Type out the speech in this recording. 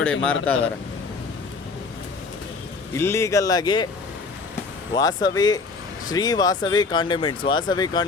ನೋಡಿ, ಮಾರ್ತಾ ಇದ್ದಾರೆ ಇಲ್ಲೀಗಲ್ ಆಗಿ. ಶ್ರೀ ವಾಸವಿ ಕಾಂಡಿಮೆಂಟ್ಸ್, ವಾಸವಿ.